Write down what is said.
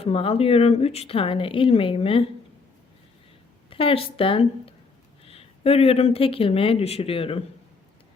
Alıyorum. 3 tane ilmeğimi tersten örüyorum, tek ilmeğe düşürüyorum.